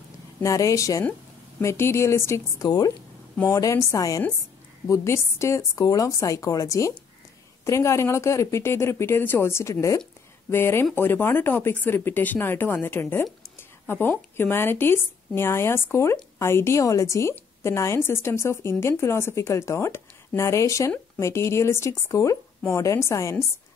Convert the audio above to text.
Narration, materialistic school, modern science, Buddhist school of psychology. ഇത്രയും കാര്യങ്ങളൊക്കെ repeat ചെയ്ത് repeat ചെയ്ത് ചോദിച്ചിട്ടുണ്ട്. വേറെയും ഒരുപാട് ടോപ്പിക്സ് റിപ്പീറ്റേഷൻ ആയിട്ട് വന്നിട്ടുണ്ട്. അപ്പോൾ humanities, Nyaya school, ideology, the nine systems of Indian philosophical thought, narration, materialistic school, modern science.